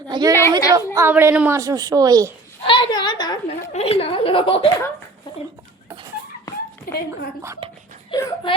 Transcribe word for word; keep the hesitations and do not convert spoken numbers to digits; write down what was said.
જોઈ લો મિત્રો, આપણે એને મારશું સોય. ના ના ના ના.